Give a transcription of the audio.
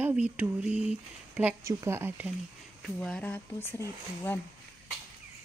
Widuri Black juga ada nih, 200 ribuan.